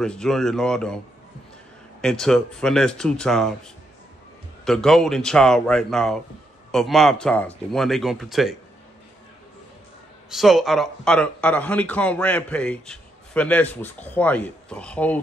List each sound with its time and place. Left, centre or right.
0.0 s speech: centre
2.0 s speech: centre
4.6 s speech: centre
10.3 s speech: centre